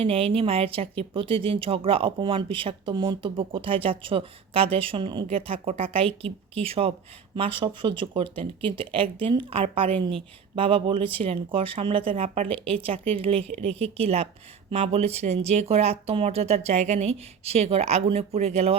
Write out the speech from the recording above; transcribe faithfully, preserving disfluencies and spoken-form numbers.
নেয়নি মায়ের চাকরি। প্রতিদিন ঝগড়া, অপমান, বিষাক্ত মন্তব্য, কোথায় যাচ্ছ, কাদের সঙ্গে থাকো, টাকাই কি কি সব। মা সব সহ্য করতেন, কিন্তু একদিন আর পারেননি। বাবা বলেছিলেন, ঘর সামলাতে না পারলে এই চাকরি রেখে কী লাভ? মা বলেছিলেন, যে ঘরে আত্মমর্যাদার জায়গা নেই, সে ঘর আগুনে পুড়ে গেলেও।